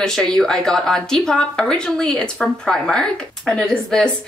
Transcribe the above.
To show you I got on Depop. Originally it's from Primark, and it is this